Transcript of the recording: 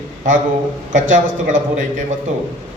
ಹಾಗೂ ಕಚ್ಚಾ ವಸ್ತುಗಳ ಪೂರೈಕೆ ಮತ್ತು.